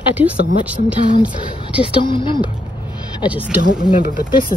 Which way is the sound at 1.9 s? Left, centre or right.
Centre.